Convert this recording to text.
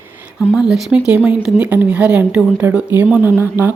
అమ్మ లక్ష్మికి ఏమై ఉంటుంది అని విహారి అంటూ ఉంటాడు. ఏమో నాన్న, నాకు.